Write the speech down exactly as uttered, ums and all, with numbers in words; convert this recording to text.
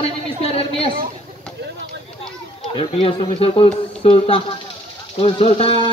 Ni Mister Hermias. Hermias to Mister Consulta. Consulta.